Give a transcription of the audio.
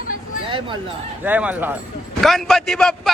Jai Malhar. Jai Malhar. Ganpati Bappa.